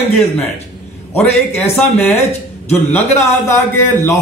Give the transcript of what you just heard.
अंगेज match और एक ऐसा मैच जो लग रहा था कि।